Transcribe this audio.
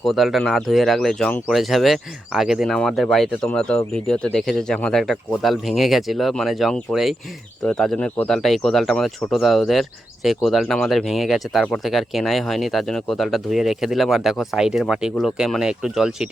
কোদালটা না ধুয়ে রাখলে জং পড়ে যাবে। আগের দিন আমাদের বাড়িতে তোমরা তো ভিডিওতে দেখেছো যে আমাদের একটা কোদাল ভেঙে গেছিলো, মানে জং পড়েই। তো তার জন্য কোদালটা, এই কোদালটা আমাদের ছোটো দাদুদের, সেই কোদালটা আমাদের ভেঙে গেছে, তারপর থেকে আর কেনাই হয়নি, তার জন্য কোদালটা ধুয়ে রেখে দিলাম। আর দেখো সাইডের মাটিগুলোকে মানে একটু জল ছিটিয়ে।